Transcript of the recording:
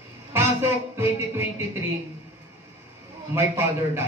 Pasok 2023, my father died.